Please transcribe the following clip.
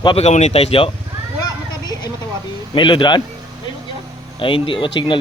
Wa pa ka monetize, Jo? Wa, matabi. Ay, matawabi. May load ran? May load yan. Ay, hindi. What signal?